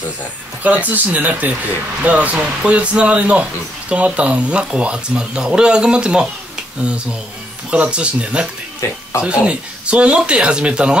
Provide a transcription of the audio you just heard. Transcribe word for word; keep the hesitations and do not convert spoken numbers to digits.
ポカラ通信じゃなくて、だからそのこういうつながりの人方がこう集まる。だから俺はあくまでも、うん、そのポカラ通信じゃなくて、そういうふうにそう思って始めたのが。